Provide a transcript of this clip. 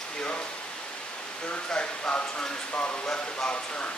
Heel. The third type of about turn is called a left about turn.